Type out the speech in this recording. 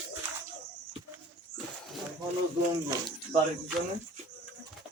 এখনো জঙ্গল বাড়ির পিছনে।